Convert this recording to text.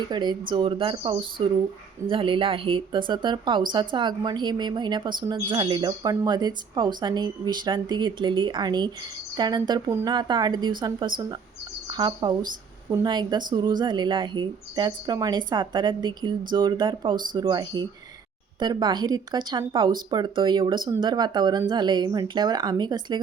इकडे जोरदार पाऊस सुरू झालेला आहे. तसं तर पावसाचं आगमन हे मे महिन्यापासूनच झालेलं, पण मध्येच पावसाने विश्रांती घेतलेली आणि त्यानंतर पुन्हा आता 8 दिवसांपासून हा पाऊस पुन्हा एकदा सुरू झालेला आहे. त्याचप्रमाणे साताऱ्यात देखील जोरदार पाऊस सुरू आहे. तर बाहेर इतका छान पाऊस पडतोय, एवढं सुंदर वातावरण झालं आहे म्हटल्यावर आम्ही कसले.